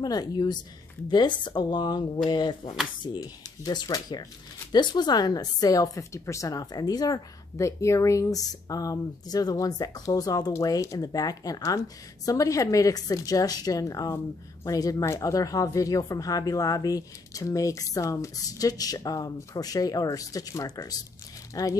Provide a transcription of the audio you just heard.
I'm going to use this along with, let me see, this right here. This was on sale 50% off, and these are the earrings. These are the ones that close all the way in the back. And somebody had made a suggestion when I did my other haul video from Hobby Lobby to make some stitch crochet or stitch markers. And